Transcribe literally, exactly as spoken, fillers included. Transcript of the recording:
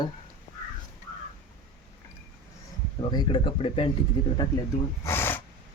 बघा, इकडे कपडे पॅन्टी तिकडे टाकल्या दोन.